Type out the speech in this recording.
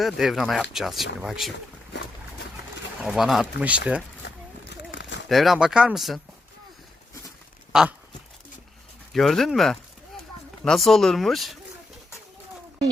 Devran'a yapacağız şimdi, bak şimdi. O bana atmıştı. Devran, bakar mısın? Ah. Gördün mü? Nasıl olurmuş?